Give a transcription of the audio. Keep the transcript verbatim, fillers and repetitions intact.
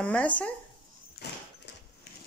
Masa.